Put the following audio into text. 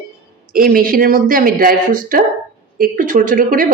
এই মেশিনের মধ্যে আমি ড্রাই ফ্রুটসটা একটু ছোটো ছোটো করে।